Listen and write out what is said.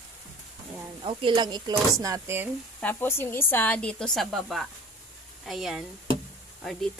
Ayan. Okay lang i-close natin. Tapos yung isa dito sa baba. Ayan. Or dito.